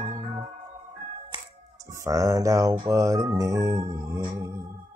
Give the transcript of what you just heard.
To find out what it means.